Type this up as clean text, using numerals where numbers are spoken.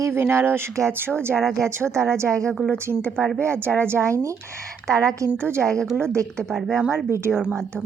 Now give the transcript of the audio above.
বেনারস গেছো, যারা গেছো তারা জায়গাগুলো চিনতে পারবে, আর যারা যায়নি তারা কিন্তু জায়গাগুলো দেখতে পারবে আমার ভিডিওর মাধ্যমে।